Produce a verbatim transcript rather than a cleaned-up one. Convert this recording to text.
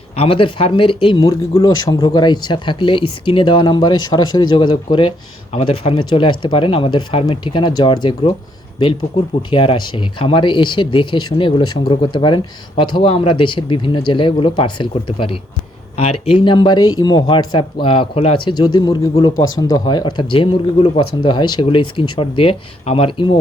আমাদের ফার্মের এই মুরগিগুলো সংগ্রহ করার ইচ্ছা থাকলে স্ক্রিনে দেওয়া নাম্বারে সরাসরি যোগাযোগ করে আমাদের ফার্মে চলে আসতে পারেন। আমাদের ফার্মের ঠিকানা জর্জ এগ্রো, বেলপুকুর, পুঠিয়া, রাজশাহী। খামারে এসে দেখে শুনে এগুলো সংগ্রহ করতে পারেন, অথবা আমরা দেশের বিভিন্ন জেলায় এগুলো পার্সেল করতে পারি। আর এই নাম্বারে ইমো হোয়াটসঅ্যাপ খোলা আছে। যদি মুরগিগুলো পছন্দ হয়, অর্থাৎ যে মুরগিগুলো পছন্দ হয় সেগুলো স্ক্রিনশট দিয়ে আমার ইমো।